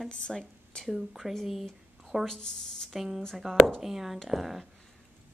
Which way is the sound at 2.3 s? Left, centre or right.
Centre.